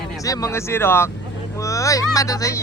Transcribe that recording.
ซิมมึงก็ซื้อดอกเว้ยมันจะใส่